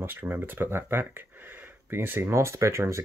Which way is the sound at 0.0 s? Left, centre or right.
Right.